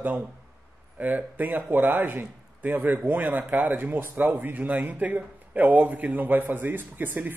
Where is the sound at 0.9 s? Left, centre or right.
Right.